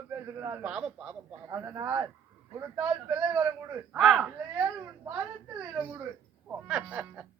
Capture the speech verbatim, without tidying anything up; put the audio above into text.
பேசுகிறார்கள். பாவம் பாவம் பாவம். அதனால் கொடுத்தால் பிள்ளை வரம் கொடு, இல்லையே உன் பாதத்தில் இடம் கொடு.